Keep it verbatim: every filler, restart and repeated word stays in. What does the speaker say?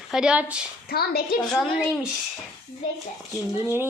Hadi aç. Tamam, bekle. Bakalım neymiş. Bekle.